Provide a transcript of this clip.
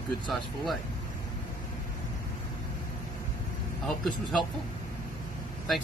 Good size fillet. I hope this was helpful. Thanks.